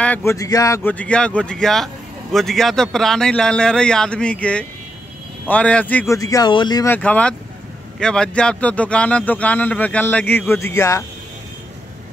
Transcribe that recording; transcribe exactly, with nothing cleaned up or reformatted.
गुजिया गुजिया गुजिया गुजिया तो पुराने ही ले ले रही आदमी के, और ऐसी गुजिया होली में खवत के भज्जा अब तो दुकान दुकान बिकन लगी गुजिया।